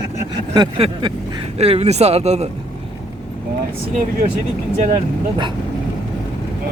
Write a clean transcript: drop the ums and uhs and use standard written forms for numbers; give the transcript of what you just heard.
Eviniz hardadır? Sizin evi görseydik güncələrdin də.